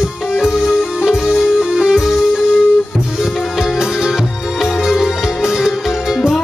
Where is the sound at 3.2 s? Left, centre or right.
Centre.